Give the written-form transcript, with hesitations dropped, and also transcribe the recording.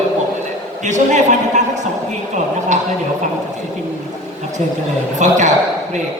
บอกเลยแหละ เดี๋ยวช่วงแรกฟังจากตาสักสองเพลงก่อนนะครับแล้วเดี๋ยวฟังจากศิลปินรับเชิญกันเลยนะ ฟังจากเพลง